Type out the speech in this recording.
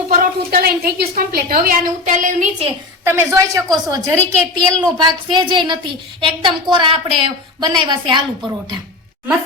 પરોઠું તળાઈને થઈ ગયું કમ્પ્લીટ. હવે આને ઉતારી નીચે. તમે જોઈ શકો છો, જરીકે તેલનો ભાગ સેજે નથી, એકદમ કોરા આપણે બનાવ્યા છે આલુ પરોઠા.